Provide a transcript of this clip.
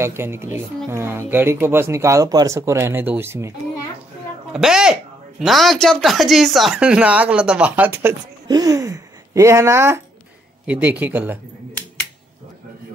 क्या क्या निकलेगा? हाँ, घड़ी को बस निकालो, पर्स को रहने दो उसमें। अबे नाक चपटा जी साल नाक लता बात ये है ना, ये देखिए कल।